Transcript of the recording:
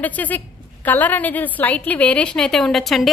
వచ్చేసి కలర్ అనేది slightly variation అయితే ఉండొచ్చండి.